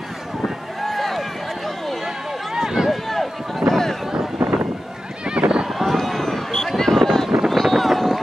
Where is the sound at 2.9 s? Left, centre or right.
Centre.